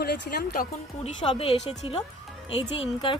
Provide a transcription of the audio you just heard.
বলেছিলাম তখন কুড়ি সবে এসেছিল। এই যে ইনকার।